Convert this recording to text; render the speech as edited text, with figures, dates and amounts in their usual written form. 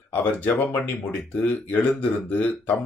அவர் ஜெபம் பண்ணி முடித்து எழுந்திருந்து தம்